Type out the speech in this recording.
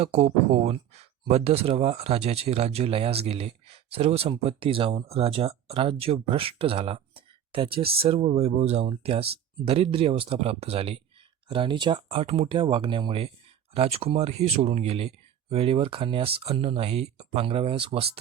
कोप होऊन भद्रश्रवा राजाचे राज्य लयास गेले. सर्व संपत्ती जाऊन राजा राज्यभ्रष्ट झाला. त्याचे सर्व वैभव जाऊन त्यास दरिद्री अवस्था प्राप्त झाली. राणीच्या आटमुट्या वागण्यामुळे राजकुमारही सोडून गेले. वेळेवर खाण्यास अन्न नाही, पांघरावयास वस्त्र.